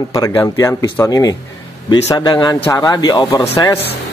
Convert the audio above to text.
Pergantian piston ini bisa dengan cara di oversize.